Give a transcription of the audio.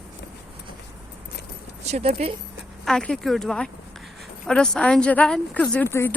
Şurada bir erkek yurdu var. Orası önceden kız yurduydu.